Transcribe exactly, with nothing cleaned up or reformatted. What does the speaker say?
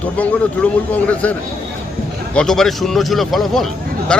উত্তরবঙ্গেরও তৃণমূল কংগ্রেসের গতবারে শূন্য ছিল ফলাফল, তারা।